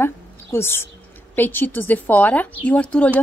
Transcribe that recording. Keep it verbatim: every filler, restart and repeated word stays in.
Com os peititos de fora. E o Arthur olhou.